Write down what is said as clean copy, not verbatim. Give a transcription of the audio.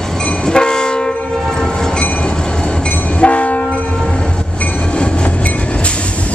(no speech)